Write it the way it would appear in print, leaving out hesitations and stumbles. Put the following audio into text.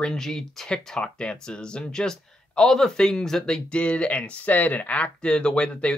Cringy TikTok dances and just all the things that they did and said and acted, the way that they